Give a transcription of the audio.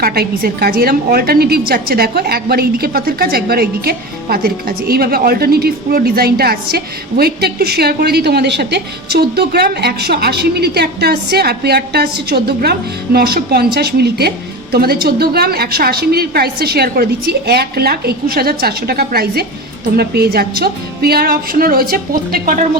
কাটাই পিসের কাজ, এরকম অল্টারনেটিভ যাচ্ছে। দেখো, একবার এইদিকে পাতের কাজ, একবার এইদিকে পাতের কাজ, এইভাবে অল্টারনেটিভ পুরো ডিজাইনটা আসছে। ওয়েটটা একটু শেয়ার করে দিই তোমাদের সাথে। 14 গ্রাম 180 মিলিতে একটা আসছে, আর পেয়ারটা আসছে 14 গ্রাম 950 মিলিতে। তোমাদের 14 গ্রাম 180 মিলির প্রাইসটা শেয়ার করে দিচ্ছি, 1,21,400 টাকা প্রাইসে তোমরা পেয়ে যাচ্ছ। পেয়ার অপশনও রয়েছে প্রত্যেক কটার মধ্যে।